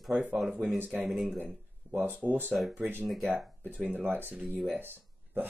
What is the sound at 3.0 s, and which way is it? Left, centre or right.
Speech, centre.